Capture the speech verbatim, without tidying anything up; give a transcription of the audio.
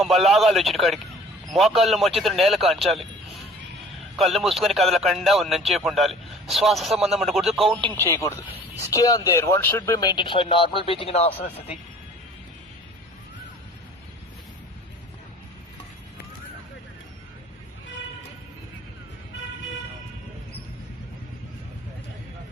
లాగాలి వచ్చిన కాడికి. మోకాళ్ళు మోచేతులు నేల కాంచాలి. కళ్ళు మూసుకొని కదలకుండా ఉన్నంతసేపు ఉండాలి. శ్వాస సంబంధం ఉండకూడదు, కౌంటింగ్ చేయకూడదు. Stay on there. One should be maintain for normal breathing in ఆసన స్థితి.